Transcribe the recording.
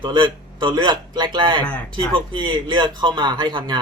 ตัวเลือกแรก แรกๆ ที่พวกพี่เลือกเข้ามาให้ทำงาน